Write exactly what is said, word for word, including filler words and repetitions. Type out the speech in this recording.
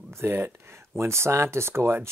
that when scientists go out